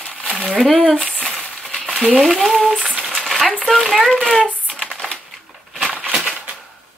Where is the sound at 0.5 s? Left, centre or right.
Centre.